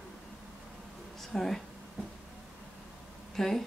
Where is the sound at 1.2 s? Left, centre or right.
Centre.